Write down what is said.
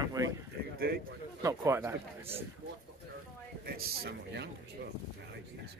Haven't we? Indeed. Not quite that nice. It's somewhat younger as well. About 8 years.